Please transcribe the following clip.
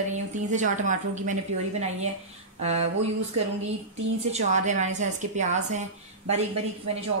रही हूँ। 3 से 4 टमाटरों की मैंने प्योरी बनाई है, वो यूज़ करूँगी। 3 से 4 दरमियाने साइज़ के प्याज हैं, बारीक बारीक मैंने चॉप।